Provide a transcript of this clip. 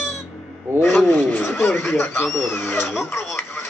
ओ। किसको तोड़ दिया? तोड़ दिया। 저만 그러거든요.